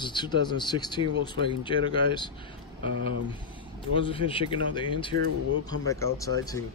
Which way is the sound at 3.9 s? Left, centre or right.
Centre.